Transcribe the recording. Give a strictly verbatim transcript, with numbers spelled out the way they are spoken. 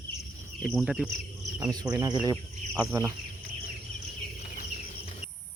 এই বনটাতে আমি সরে না গেলে আসবে না।